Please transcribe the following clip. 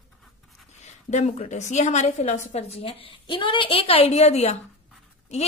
Democritus ये हमारे philosopher जी हैं। इन्होंने एक आइडिया दिया, ये।